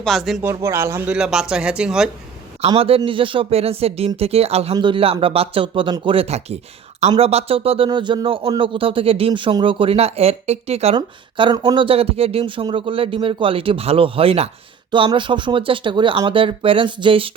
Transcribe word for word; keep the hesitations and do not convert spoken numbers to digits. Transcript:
পাঁচ দিন পর পর আলহামদুলিল্লাহ বাচ্চা হ্যাচিং হয়। আমাদের নিজস্ব প্যারেন্টসের ডিম থেকে আলহামদুলিল্লাহ আমরা বাচ্চা উৎপাদন করে থাকি। আমরা বাচ্চা উৎপাদনের জন্য অন্য কোথাও থেকে ডিম সংগ্রহ করি না, এর একটি কারণ, কারণ অন্য জায়গা থেকে ডিম সংগ্রহ করলে ডিমের কোয়ালিটি ভালো হয় না। তো আমরা সবসময় চেষ্টা করি আমাদের প্যারেন্টস যে।